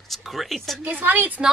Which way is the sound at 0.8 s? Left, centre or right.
Right.